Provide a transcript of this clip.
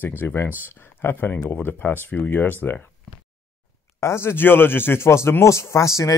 Events happening over the past few years there. As a geologist, it was the most fascinating.